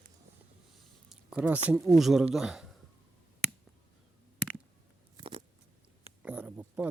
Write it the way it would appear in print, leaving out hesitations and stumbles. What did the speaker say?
Красень Ужгорода. Зараз.